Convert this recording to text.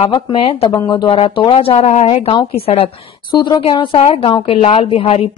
आवक में दबंगों द्वारा तोड़ा जा रहा है गांव की सड़क। सूत्रों के अनुसार गांव के लाल बिहारी।